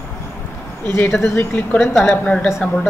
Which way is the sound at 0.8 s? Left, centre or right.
Left.